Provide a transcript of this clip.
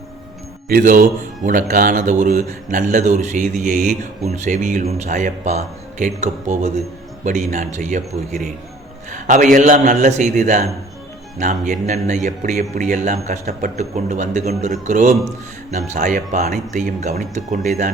இதோ உனக்கானது ஒரு நல்லதொரு செய்தியை உன் செவியில் உன் சாயப்பா கேட்கப் போவது படி நான் செய்யப் போகிறேன். அவையெல்லாம் நல்ல செய்திதான். நாம் என்னென்ன எப்படி எப்படியெல்லாம் கஷ்டப்பட்டு கொண்டு வந்து கொண்டிருக்கிறோம், நம் சாயப்பா அனைத்தையும் கவனித்து கொண்டேதான்.